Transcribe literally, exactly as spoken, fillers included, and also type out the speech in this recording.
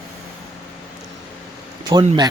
พ่นแม็ก